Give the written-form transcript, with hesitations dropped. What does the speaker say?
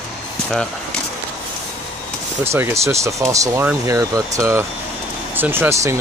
Looks like it's just a false alarm here, but it's interesting.